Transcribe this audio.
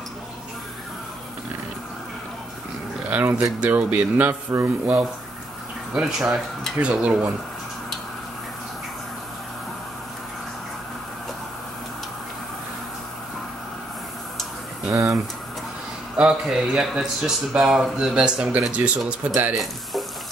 I don't think there will be enough room. Well, I'm gonna try. Here's a little one. Okay, yep, that's just about the best I'm gonna do, so let's put that in.